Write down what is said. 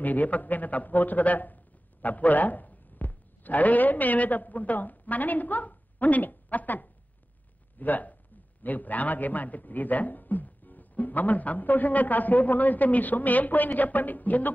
మీరు ఏ పక్కకైనా తప్పుకోవచ్చు కదా. తప్పుకోరా? సరే, మేమే తప్పుకుంటాం. మనం ఎందుకు? ఉండండి, వస్తాను. ఇదిగా నీకు ప్రేమ గేమ అంటే తెలియదా? మమ్మల్ని సంతోషంగా కాసేపు ఉండనిస్తే మీ సొమ్ము ఏం పోయింది చెప్పండి? ఎందుకు?